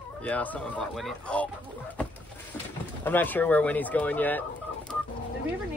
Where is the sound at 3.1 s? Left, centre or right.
Centre.